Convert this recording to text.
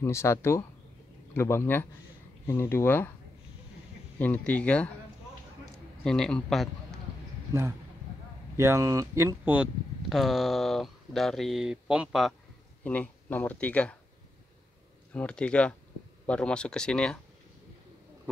Ini satu lubangnya, ini dua, ini tiga, ini empat. Nah, yang input dari pompa ini nomor 3, nomor 3 baru masuk ke sini ya.